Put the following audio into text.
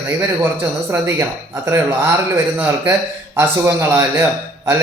ഇവർ കുറച്ചൊന്ന് ശ്രദ്ധിക്കണം, അത്രയേ ഉള്ളൂ. 6-ൽ വരുന്നവർക്ക് അസുഖങ്ങളാലും.